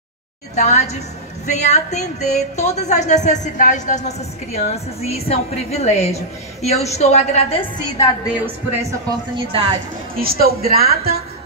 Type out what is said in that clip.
Venha atender todas as necessidades das nossas crianças, e isso é um privilégio. E eu estou agradecida a Deus por essa oportunidade. Estou grata.